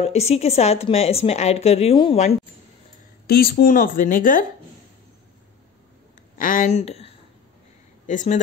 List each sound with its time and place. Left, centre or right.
0.0 s a woman's voice: left
3.3 s speech: left
6.3 s a woman's voice: left